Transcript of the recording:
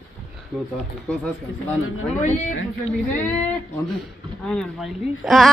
¿Cómo estás? ¿Cómo estás? Oye, pues me miré. ¿Dónde? Ah, en el baile.